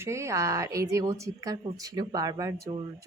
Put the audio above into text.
আর এই যে ও চিৎকার করছিল বারবার জোর।